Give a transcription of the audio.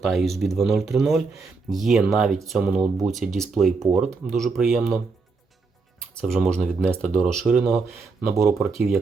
USB 2.0 3.0. Є навіть в цьому ноутбуці DisplayPort, дуже приємно. Це вже можна віднести до розширеного набору портів.